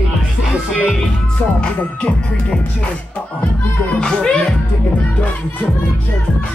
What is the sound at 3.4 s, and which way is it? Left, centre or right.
Speech, left.